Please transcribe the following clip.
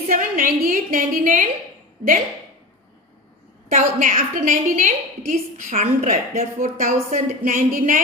7, 98, 99, then after 99 it is 100. Therefore 1099.